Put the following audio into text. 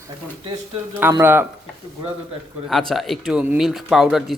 এখন টেস্টের জন্য আমরা একটু গুঁড়া দুধ অ্যাড করে। আচ্ছা, একটু মিল্ক পাউডার।